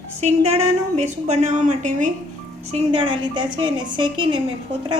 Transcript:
સિંગદાણાનો બેસું બનાવવા માટે મેં સિંગદાણા લીધા છે અને શેકીને મેં ફોતરા.